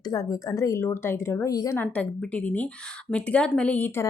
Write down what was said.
ಮೆತ್ತಗಾಗಬೇಕು. ಅಂದರೆ ಇಲ್ಲಿ ನೋಡ್ತಾ ಇದ್ದೀರಲ್ವ, ಈಗ ನಾನು ತೆಗೆದ್ಬಿಟ್ಟಿದ್ದೀನಿ. ಮೆತ್ತಗಾದ್ಮೇಲೆ ಈ ಥರ.